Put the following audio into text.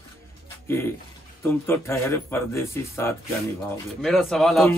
कि तुम तो ठहरे परदेसी, साथ क्या निभाओगे। मेरा सवाल।